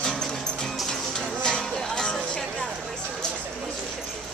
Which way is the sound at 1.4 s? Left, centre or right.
Centre.